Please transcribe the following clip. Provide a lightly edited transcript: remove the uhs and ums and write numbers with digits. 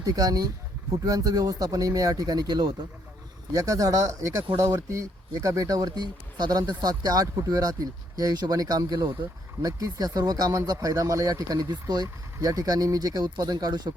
ठिकाणी फुटव्यांचं व्यवस्थापनही मी या ठिकाणी केलं होतं. एका खोडावरती, एका बेटावरती साधारणतः 7 ते 8 फुटवे राहतील या हिशोबाने काम केलं होतं. नक्कीच या सर्व कामांचा फायदा मला या ठिकाणी दिसतोय. या ठिकाणी मी जे काही उत्पादन काढू शकतो.